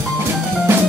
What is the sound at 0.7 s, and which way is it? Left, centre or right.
Music, right.